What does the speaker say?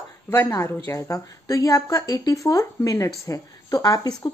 1 our हो जाएगा। तो ये आपका 84 मिनट्स है। तो आप इसको